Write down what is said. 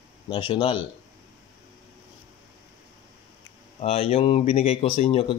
National. Yung binigay ko sa inyo.